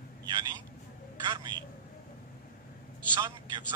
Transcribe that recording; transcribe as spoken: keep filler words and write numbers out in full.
यानी गर्मी। Sun gives.